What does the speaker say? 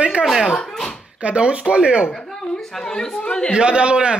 Sem canela. Cada um escolheu. Cada um escolheu. E a da Lorena?